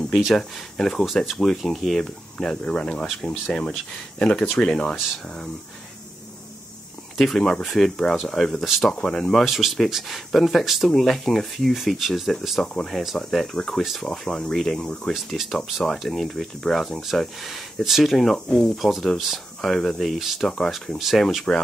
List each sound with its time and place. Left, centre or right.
0.2 s speech: centre
2.3 s speech: centre
7.2 s speech: centre
8.9 s speech: centre